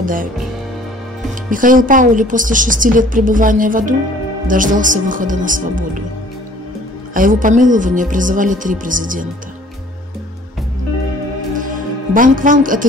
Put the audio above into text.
Михаил Паули после 6 лет пребывания в аду дождался выхода на свободу. О его помиловании призывали три президента. Банк Ванг – это